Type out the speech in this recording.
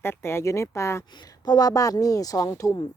แต่อยู่ในป่า เพราะว่าบ้านนี้ 2 ทุ่ม